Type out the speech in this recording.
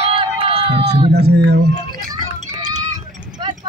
Start se vydařil.